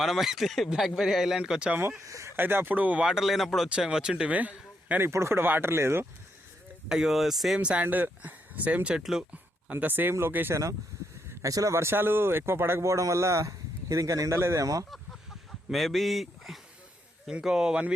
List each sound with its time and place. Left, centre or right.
0.0 s speech: centre
2.0 s speech: right
2.3 s speech: right; by 4.4 s centre
4.9 s speech: right
6.8 s speech: centre
7.6 s speech: centre
9.0 s speech: centre
9.8 s speech: right
10.5 s speech: right
14.3 s speech: right
14.8 s chicken: centre
15.7 s speech: centre